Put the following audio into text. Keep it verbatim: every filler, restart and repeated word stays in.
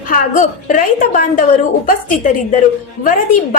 ಹಾಗೂ ರೈತ ಬಾಂಧವರು ಉಪಸ್ಥಿತರಿದ್ದರು. ವರದಿ.